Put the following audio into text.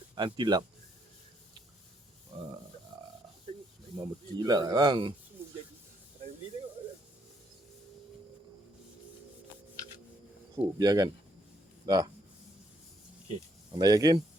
Anti lap. Memang berkilat lah bang. Biarkan. Dah. Okey. Anda yakin?